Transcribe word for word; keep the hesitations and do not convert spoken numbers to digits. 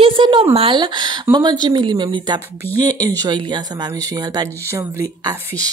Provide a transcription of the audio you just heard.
Se nòmal, manman Jimmy li menm li tap byen enjoy li ansanm a mesye an, li pa janm vle afiche.